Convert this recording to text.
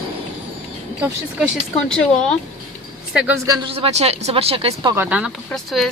To wszystko się skończyło z tego względu, że zobaczcie, zobaczcie, jaka jest pogoda. No po prostu.